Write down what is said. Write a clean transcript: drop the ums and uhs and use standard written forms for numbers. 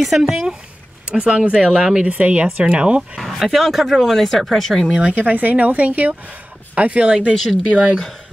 Something, as long as they allow me to say yes or no. I feel uncomfortable when they start pressuring me. Like if I say no, thank you, I feel like they should be like,